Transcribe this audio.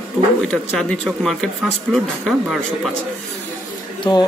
2, এটা Chandni Chowk market, first floor, Dhaka 1205। তো।